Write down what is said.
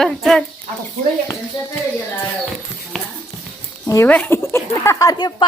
चल चल. हे बाई. अरे.